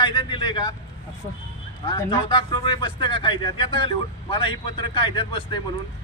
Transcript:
कायद्यात दिलंय का? 14 ऑक्टोबर बसतंय का कायद्यात? येता का लिहून मला ही पत्र कायद्यात बसतंय म्हणून?